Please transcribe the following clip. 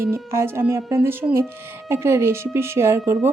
আজ আমি আপনাদের সঙ্গে একটা রেসিপি শেয়ার করব।